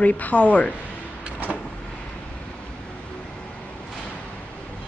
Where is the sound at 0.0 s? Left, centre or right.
Left.